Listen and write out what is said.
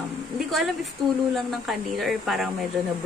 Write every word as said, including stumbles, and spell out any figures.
Hindi ko alam if tulo lang ng kandila or parang medyo na.